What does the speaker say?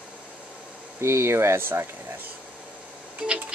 B-U-S-R-K-S.